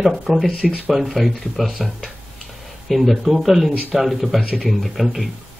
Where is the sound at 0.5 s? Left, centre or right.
Left.